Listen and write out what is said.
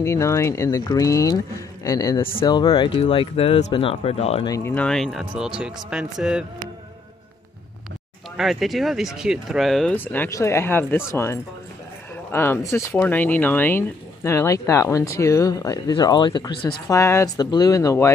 In the green and in the silver. I do like those, but not for $1.99. That's a little too expensive. All right, they do have these cute throws, and actually I have this one. This is $4.99, and I like that one too. Like, these are all like the Christmas plaids. The blue and the white.